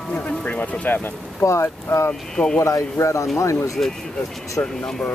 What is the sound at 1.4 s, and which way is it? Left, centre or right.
Speech, left.